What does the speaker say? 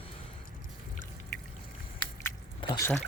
Proszę.